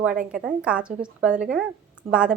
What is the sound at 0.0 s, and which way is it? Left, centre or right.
Speech, centre.